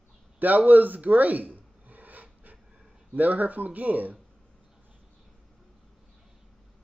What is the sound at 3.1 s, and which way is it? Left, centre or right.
Speech, right.